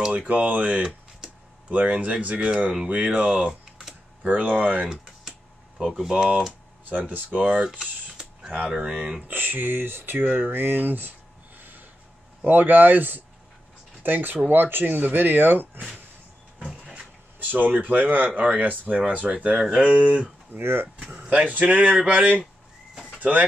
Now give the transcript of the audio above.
Rolycoly, Galarian Zigzagoon, Weedle, Purrloin, Pokeball, Centiskorch, Hatterene. Jeez, two Hatterines. Well, guys, thanks for watching the video. Show them your playmat. Oh, I guess the playmat's right there. Yeah. Thanks for tuning in, everybody. Till next.